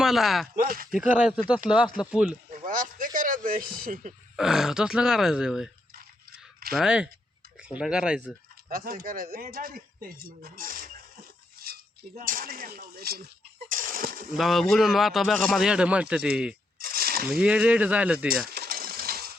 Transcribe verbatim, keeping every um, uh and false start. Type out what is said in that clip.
मला हे करायचं तसलं असलं फुल. असं करायचंय. तसलं करायचं होय. नाही, तसलं नाही करायचं. असं करायचं. बाबा बोलून आता बघा, मला येडं म्हणतं ते, म्हणजे येड येड झालं ते.